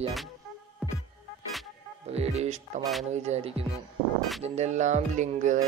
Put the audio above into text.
ചെയ്യാം. അപ്പോൾ വീഡിയോ ഇഷ്ടമായെന്ന് വിചാരിക്കുന്നു. ഇതിന്റെ എല്ലാം ലിങ്ക്,